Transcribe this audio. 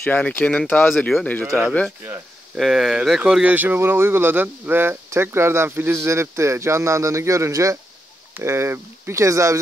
Yani kendini tazeliyor Necdet abi. Gözüküyor, evet. Rekor gelişimi buna uyguladın ve tekrardan filizlenip de canlandığını görünce bir kez daha bize